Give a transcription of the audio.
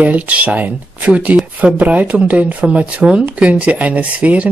Geldschein. Für die Verbreitung der Information können Sie eine Sphäre.